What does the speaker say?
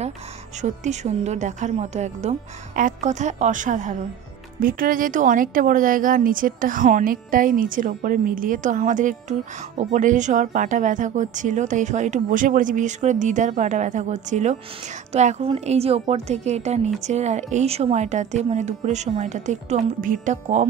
সত্যি সুন্দর, দেখার মতো একদম, এক কথায় অসাধারণ। ভিক্টোরিয়া যেহেতু অনেকটা বড় জায়গা, নিচেরটা অনেকটাই নিচের ওপরে মিলিয়ে, তো আমাদের একটু ওপরে এসে সবার পাটা ব্যথা করছিল, তাই সবাই একটু বসে পড়েছি, বিশেষ করে দিদার পাটা ব্যথা করছিল। তো এখন এই যে ওপর থেকে এটা নিচের, আর এই সময়টাতে মানে দুপুরের সময়টাতে একটু ভিড়টা কম।